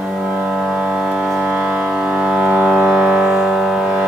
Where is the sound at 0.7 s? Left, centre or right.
Centre.